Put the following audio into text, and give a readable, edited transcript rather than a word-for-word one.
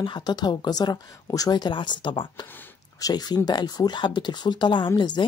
أنا حطيتها والجزره وشوية العدس طبعا. شايفين بقى الفول، حبه الفول طالعه عامله إزاي.